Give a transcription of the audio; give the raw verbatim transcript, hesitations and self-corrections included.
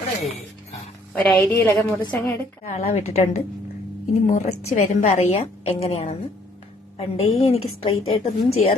ഒരു ഐഡിയയിലൊക്കെ മുറിച്ചങ്ങ് എടുക്കാം. അളവിട്ടിട്ടുണ്ട്. ഇനി മുറിച്ച് വരുമ്പോൾ അറിയാം എങ്ങനെയാണെന്ന്. പണ്ടേ എനിക്ക് സ്ട്രെയിറ്റ് ആയിട്ടൊന്നും ചെയ്യാൻ.